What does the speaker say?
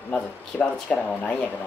まず気張る力もないんやけど。